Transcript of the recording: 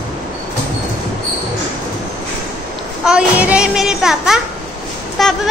और ये रहे मेरे पापा। पापा।